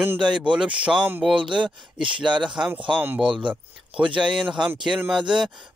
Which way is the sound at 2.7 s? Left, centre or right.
Right.